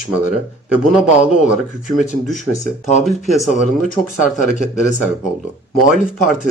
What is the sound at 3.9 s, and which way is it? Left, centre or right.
Speech, left.